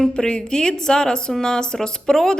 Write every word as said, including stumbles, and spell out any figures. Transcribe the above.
Привіт! Зараз у нас розпродаж.